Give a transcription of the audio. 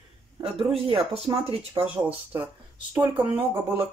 Друзья, посмотрите, пожалуйста, столько много было.